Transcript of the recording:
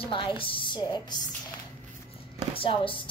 My sixth. So I was